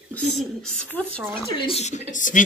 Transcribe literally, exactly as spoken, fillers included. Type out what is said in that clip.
Switzerland. Switzerland.